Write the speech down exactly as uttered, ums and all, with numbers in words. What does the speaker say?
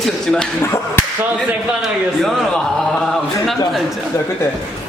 였지만 전 생바닥이었어요. 이거는 와, 엄청납니다, 진짜. 자, 그때.